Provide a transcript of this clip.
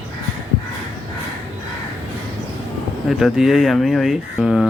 এটা দিয়েই আমি ওই।